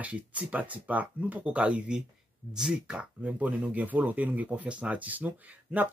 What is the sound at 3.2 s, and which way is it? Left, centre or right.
Speech, right.